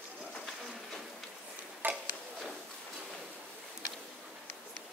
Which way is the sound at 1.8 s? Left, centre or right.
Right.